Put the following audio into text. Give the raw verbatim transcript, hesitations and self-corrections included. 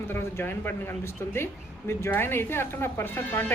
తర్వాత join button కనిపిస్తుంది. మీరు జాయిన్ అయితే అక్కడ నా పర్సనల్ కాంటాక్ట్.